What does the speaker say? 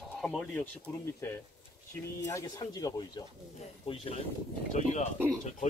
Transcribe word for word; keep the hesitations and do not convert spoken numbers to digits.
저 멀리 역시 구름 밑에 희미하게 산지가 보이죠? 네. 보이시나요? 저기가 저